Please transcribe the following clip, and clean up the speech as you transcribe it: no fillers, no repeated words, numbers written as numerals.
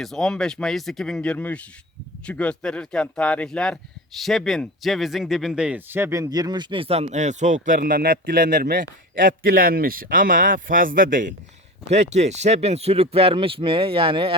15 Mayıs 2023'ü gösterirken tarihler Şebin cevizin dibindeyiz. Şebin 23 Nisan soğuklarından etkilenir mi? Etkilenmiş ama fazla değil. Peki şebin sülük vermiş mi? Yani.